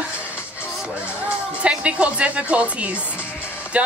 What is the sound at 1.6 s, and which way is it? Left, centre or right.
A woman's voice, right.